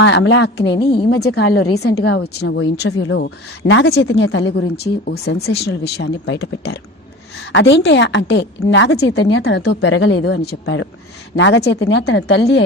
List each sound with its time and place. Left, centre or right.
0.0 s a woman's voice: left
9.6 s a woman's voice: left